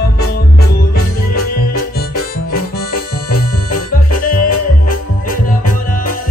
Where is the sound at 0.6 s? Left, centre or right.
Left.